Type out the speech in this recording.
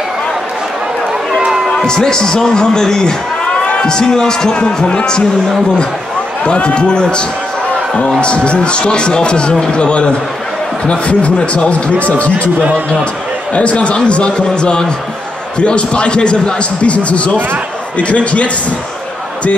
Als nächsten Song haben wir die Single-Auskopplung vom letztjährigen Album Bite the Bullet. Und wir sind stolz darauf, dass er mittlerweile knapp 500.000 Klicks auf YouTube erhalten hat. Er ist ganz angesagt, kann man sagen. Für euch Biker ist er vielleicht ein bisschen zu soft. Ihr könnt jetzt den